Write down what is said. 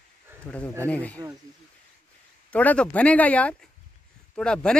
थोड़ा तो बनेगा ही, थोड़ा तो बनेगा यार, थोड़ा बने।